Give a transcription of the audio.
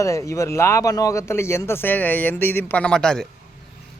இவர் லாப நோக்கத்தில் எந்த இதுவும் பண்ண மாட்டார்.